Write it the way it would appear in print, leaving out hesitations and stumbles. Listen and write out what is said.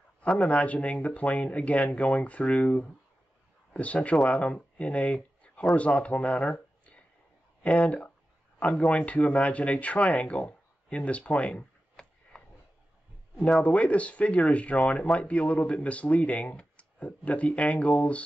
I'm imagining the plane again going through the central atom in a horizontal manner, and I'm going to imagine a triangle in this plane. Now, the way this figure is drawn, it might be a little bit misleading that the angles